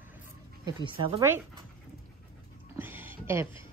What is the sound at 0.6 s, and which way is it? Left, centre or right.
Speech, centre.